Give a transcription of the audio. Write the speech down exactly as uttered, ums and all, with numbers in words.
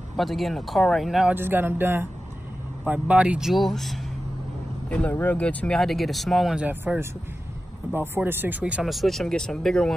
About to get in the car right now. I just got them done by Body Jewels. They look real good to me. I had to get the small ones at first. About four to six weeks, I'm gonna switch them, get some bigger ones.